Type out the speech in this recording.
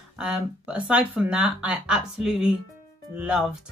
But aside from that, I absolutely loved